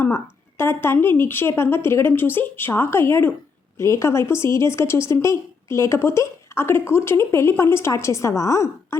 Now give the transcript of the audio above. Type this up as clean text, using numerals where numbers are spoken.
తన తండ్రి నిక్షేపంగా తిరగడం చూసి షాక్ అయ్యాడు. రేఖ వైపు సీరియస్గా చూస్తుంటే, లేకపోతే అక్కడ కూర్చుని పెళ్లి పనులు స్టార్ట్ చేస్తావా? అని.